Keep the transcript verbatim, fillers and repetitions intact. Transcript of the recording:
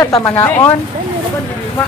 Ta mga on.